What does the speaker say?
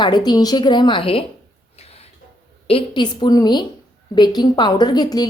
350 gram आहे. 1 teaspoon मी baking powder घेतलेली.